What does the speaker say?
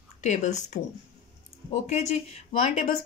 Table spoon. Okay ji, 1 table.